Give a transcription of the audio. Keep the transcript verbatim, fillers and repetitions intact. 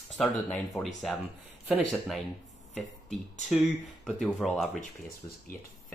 Started at nine forty-seven, finished at nine fifty-two, but the overall average pace was eight.